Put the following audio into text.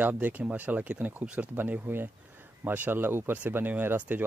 आप देखें माशाल्लाह कितने खूबसूरत बने हुए हैं, माशाल्लाह ऊपर से बने हुए हैं रास्ते जो।